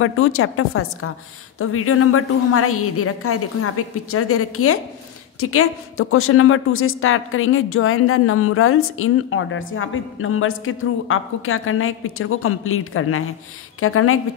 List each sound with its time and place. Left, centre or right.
0.0 s a woman's voice: left